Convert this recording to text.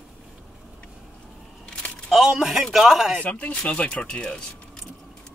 Oh my god. Something smells like tortillas.